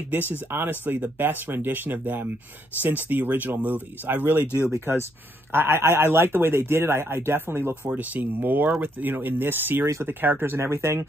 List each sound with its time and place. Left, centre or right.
0.1 s speech: right
4.7 s speech: right
10.7 s speech: right